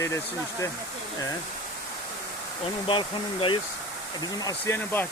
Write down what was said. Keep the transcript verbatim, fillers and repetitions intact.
Eylesin işte. Ee, onun balkonundayız. Bizim Asiye'nin bahçesi.